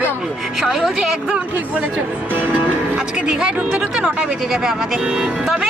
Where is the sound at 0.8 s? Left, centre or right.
Centre.